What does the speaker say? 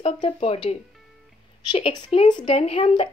Of the body. She explains Denham the